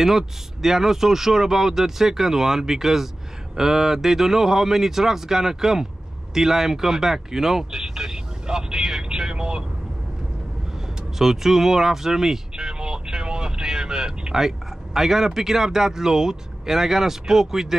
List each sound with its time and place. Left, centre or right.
0.0 s speech: centre
11.1 s speech: centre